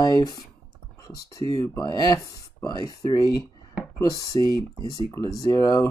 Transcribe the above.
Plus 2 by f by 3 plus c is equal to 0.